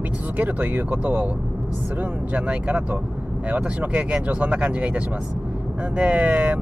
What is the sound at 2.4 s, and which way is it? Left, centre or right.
Speech, centre.